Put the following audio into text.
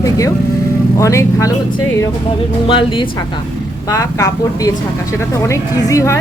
থেকেও অনেক ভালো হচ্ছে এরকমভাবে রুমাল দিয়ে ছাঁকা বা কাপড় দিয়ে ছাঁকা, সেটাতে অনেক ইজি হয়।